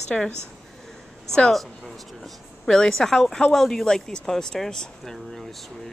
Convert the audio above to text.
Posters. So awesome posters. Really? So how well do you like these posters? They're really sweet.